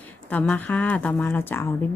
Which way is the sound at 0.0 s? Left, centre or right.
Centre.